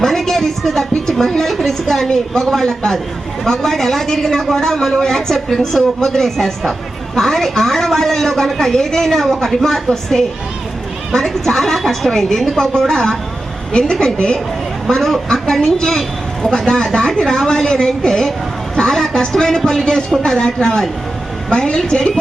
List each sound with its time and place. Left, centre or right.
0.0 s a woman's voice: centre
14.8 s a woman's voice: centre